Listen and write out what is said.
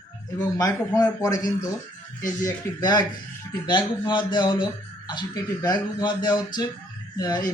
এবং মাইক্রোফোনের পরে কিন্তু এই যে একটি ব্যাগ উপহার দেওয়া হলো, আশিককে একটি ব্যাগ উপহার দেওয়া হচ্ছে। এই।